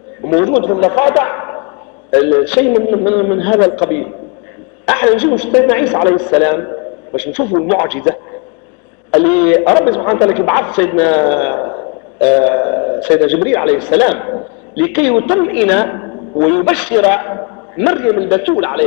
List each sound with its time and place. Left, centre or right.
0.2 s a woman's voice: centre